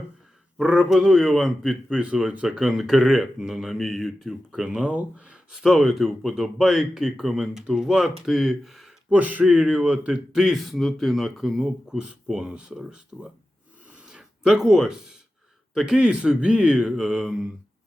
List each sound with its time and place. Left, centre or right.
0.5 s speech: centre
1.3 s speech: centre
2.1 s speech: centre
4.3 s speech: centre
5.5 s speech: centre
9.0 s speech: right
10.3 s speech: centre
10.6 s speech: centre
11.9 s speech: centre
16.0 s speech: centre